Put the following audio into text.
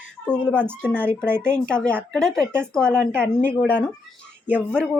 పువ్వులు పంచుతున్నారు ఇప్పుడైతే. ఇంకా అవి అక్కడే పెట్టేసుకోవాలంటే అన్నీ కూడాను ఎవ్వరు.